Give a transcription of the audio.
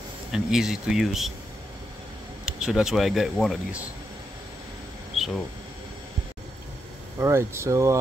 And easy to use. So that's why I got one of these. So all right, so